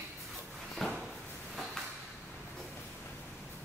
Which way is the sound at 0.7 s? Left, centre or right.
Centre.